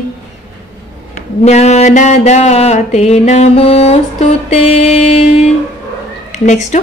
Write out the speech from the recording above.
ಜ್ಞಾನದಾತೆ ನಮೋಸ್ತುತೇ. Next.